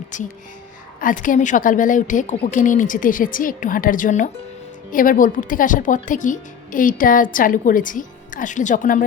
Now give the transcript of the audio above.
করছি। আজকে আমি সকালবেলায় উঠে কোকোকে নিয়ে নিচেতে এসেছি একটু হাঁটার জন্য। এবার বোলপুর থেকে আসার পর থেকেই এইটা চালু করেছি। আসলে যখন আমরা